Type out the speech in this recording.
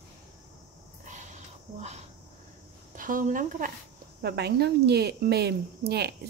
Wow, thơm lắm các bạn. Và bánh nó nhẹ, mềm, nhẹ.